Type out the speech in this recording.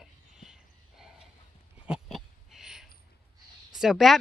So Batman.